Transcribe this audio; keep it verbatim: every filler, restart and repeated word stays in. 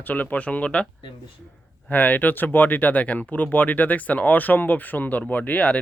আঁচলের প্রসঙ্গটা। হ্যাঁ, এটা হচ্ছে বডিটা দেখেন, পুরো বডিটা দেখছেন, অসম্ভব সুন্দর বডি। আর।